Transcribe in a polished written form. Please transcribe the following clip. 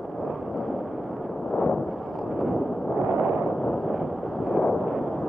(no speech)